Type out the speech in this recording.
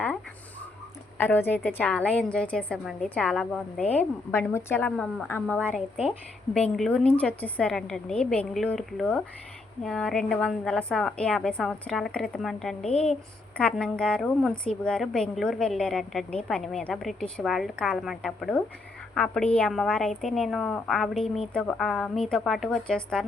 ఆ రోజైతే చాలా ఎంజాయ్ చేసామండి, చాలా బాగుంది. బండిముత్యాల అమ్మవారు అయితే బెంగళూరు నుంచి వచ్చేసారంటండి. బెంగళూరులో 250 సంవత్సరాల క్రితం అంటండి. కర్ణం గారు, మున్సీబ్ గారు బెంగళూరు వెళ్ళారంటండి పని మీద, బ్రిటిష్ వాళ్ళు కాలం అంటప్పుడు. అప్పుడు ఈ అమ్మవారు అయితే నేను ఆవిడ మీతో పాటు వచ్చేస్తాను.